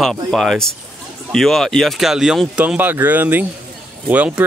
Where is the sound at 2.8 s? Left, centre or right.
Right.